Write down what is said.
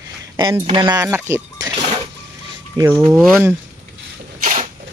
And nananakit. Yun.